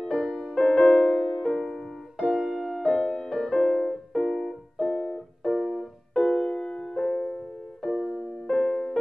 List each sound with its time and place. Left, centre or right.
0.2 s music: centre
0.6 s music: left
1.2 s music: centre
1.7 s music: left
2.3 s music: centre
3.5 s piano: left
5.4 s keyboard: centre
6.2 s music: left